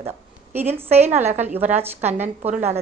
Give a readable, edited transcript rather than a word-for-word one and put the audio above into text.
இதில் செயலாளர்கள் யுவராஜ், கண்ணன், பொருளாளர்.